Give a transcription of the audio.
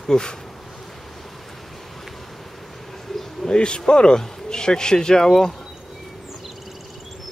No i sporo. Trzech siedziało.